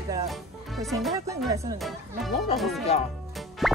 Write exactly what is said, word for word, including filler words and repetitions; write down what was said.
からこれせんごひゃくえんぐらいするんだよ。もっとするじゃん。